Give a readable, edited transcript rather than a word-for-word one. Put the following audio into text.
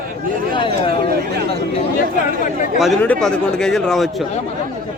10 నుండి 11 కేజీలు రావచ్చు.